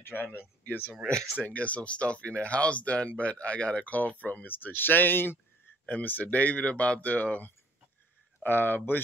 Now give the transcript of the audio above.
Trying to get some rest and get some stuff in the house done, but I got a call from Mr. Shane and Mr. David about the bush.